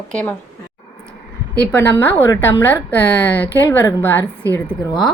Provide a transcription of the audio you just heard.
ஓகேம்மா. இப்போ நம்ம ஒரு டம்ளர் கேழ்வரகு அரிசி எடுத்துக்கிடுவோம்.